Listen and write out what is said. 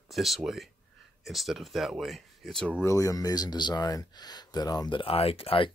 this way instead of that way. It's a really amazing design that I